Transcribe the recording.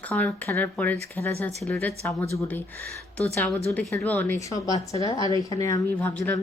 খাওয়ার খেলার পরের খেলা ছিল এটা চামচগুলি। তো চামচগুলি খেলবে অনেক সব বাচ্চারা। আর এখানে আমি ভাবছিলাম।